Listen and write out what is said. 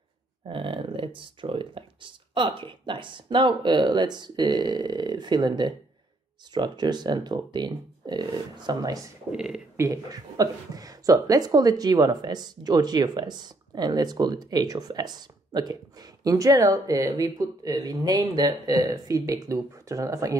And let's draw it like this. Okay, nice. Now let's fill in the structures and to obtain some nice behavior. Okay, so let's call it G1 of S or G of S, and let's call it H of S. Okay, in general, we name the feedback loop.